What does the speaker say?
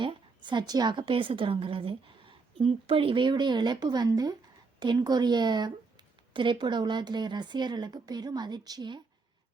சர்ச்சையாக பேச தொடங்குகிறது. இப்படி இவையுடைய இழப்பு வந்து தென்கொரிய திரைப்பட உலகத்தில் ரசிகர்களுக்கு பெரும் அதிர்ச்சியை.